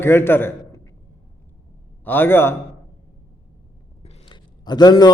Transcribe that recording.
ಹೇಳ್ತಾರೆ. ಆಗ ಅದನ್ನು.